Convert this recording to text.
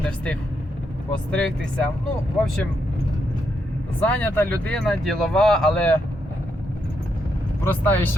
Не встиг постригтися. Ну, в общем, зайнята людина, ділова, але проста і.